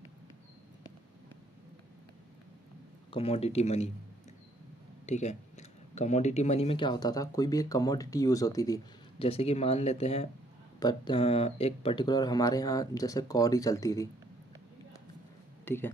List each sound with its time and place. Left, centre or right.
3.1 s speech: centre
5.0 s speech: left
15.6 s speech: centre